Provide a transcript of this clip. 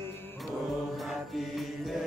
Oh, happy.